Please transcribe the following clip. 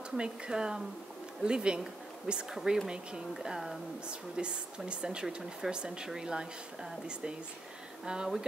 To make a living with career making through this 20th century, 21st century life these days. We're